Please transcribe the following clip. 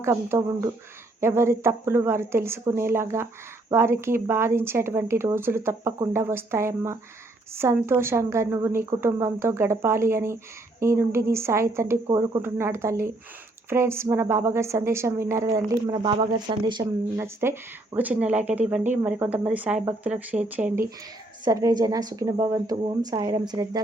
నమ్మకంతో ఉండు. ఎవరి తప్పులు వారు తెలుసుకునేలాగా వారికి బాధించేటువంటి రోజులు తప్పకుండా వస్తాయమ్మా. సంతోషంగా నువ్వు నీ కుటుంబంతో గడపాలి అని నీ నుండి నీ సాయి తండ్రి కోరుకుంటున్నాడు తల్లి. ఫ్రెండ్స్, మన బాబాగారి సందేశం విన్నారు కదండి. మన బాబాగారి సందేశం నచ్చితే ఒక చిన్న లైక్ అయితే ఇవ్వండి. మరి కొంతమంది సాయి భక్తులకు షేర్ చేయండి. సర్వే జన సుఖిన భవంతు. ఓం సాయిరాం. శ్రద్ధ.